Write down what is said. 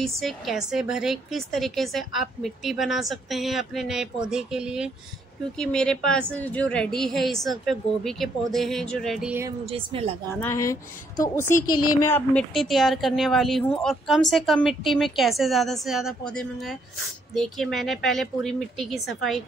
से कैसे भरे, किस तरीके से आप मिट्टी बना सकते हैं अपने नए पौधे के लिए। क्योंकि मेरे पास जो रेडी है इस वक्त पे गोभी के पौधे हैं जो रेडी है, मुझे इसमें लगाना है, तो उसी के लिए मैं अब मिट्टी तैयार करने वाली हूँ। और कम से कम मिट्टी में कैसे ज़्यादा से ज़्यादा पौधे मंगाए। देखिए, मैंने पहले पूरी मिट्टी की सफाई।